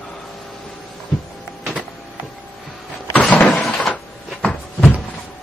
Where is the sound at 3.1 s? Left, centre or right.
Left.